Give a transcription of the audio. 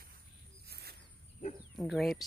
Grapes.